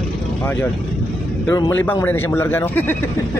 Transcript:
Ah, jud. Pero malibang mo na siya mularga, no?